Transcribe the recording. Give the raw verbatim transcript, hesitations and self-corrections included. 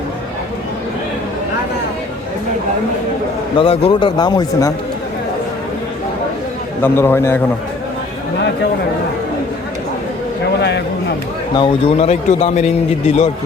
দাদা, গরুটার দাম হয়েছে না? দাম দর হয় না এখনো? না, ওই যে ওনারা একটু দামের ইঙ্গিত দিল আর কি।